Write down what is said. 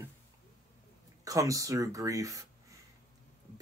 Comes through grief.